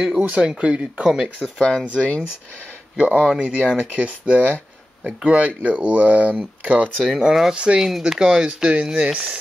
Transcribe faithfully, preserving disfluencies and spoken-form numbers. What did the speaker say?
It also included comics, the fanzines. You've got Arnie the Anarchist there, a great little um, cartoon. And I've seen the guys doing this.